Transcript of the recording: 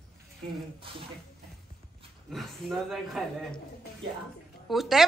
No sé cuál es. Ya. Usted.